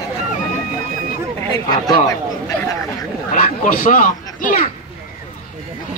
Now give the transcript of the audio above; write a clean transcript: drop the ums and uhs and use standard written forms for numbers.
বাবা, রাগ করছো? জি না।